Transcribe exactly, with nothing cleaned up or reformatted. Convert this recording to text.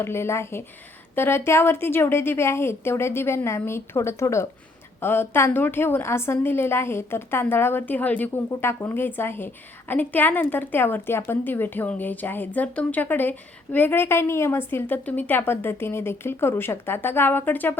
भरलेला आहे. तर त्यावरती जेवढे दिवे आहेत तेवढ्या दिव्यांना मी थोडं थोडं तांदूळ ठेवून आसन दिलेलं आहे. तर तांदळावरती हळदी कुंकू टाकून घ्यायचं आहे आणि त्यानंतर त्यावरती आपण दिवे ठेवून घ्यायचे आहेत. जर तुमच्याकडे वेगळे काही नियम असतील तर तुम्ही त्या पद्धतीने देखील करू शकता. आता गावाकडच्या.